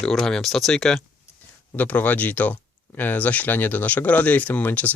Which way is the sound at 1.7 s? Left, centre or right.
Left.